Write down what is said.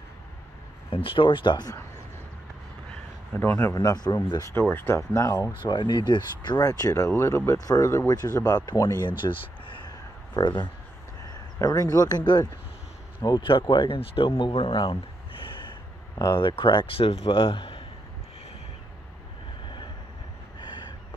And store stuff. I don't have enough room to store stuff now, so I need to stretch it a little bit further, which is about 20 inches further. Everything's looking good. Old chuck wagon's still moving around. The cracks have